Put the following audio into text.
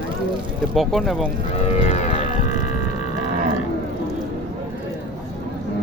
বকন এবং।